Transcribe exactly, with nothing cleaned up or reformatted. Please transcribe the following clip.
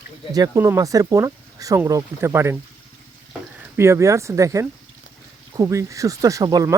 যে কোনো মাছের পোনা সংগ্রহ করতে পারেন। প্রিয় ভিউয়ার্স, দেখেন খুবই সুস্থ সবল মাছ।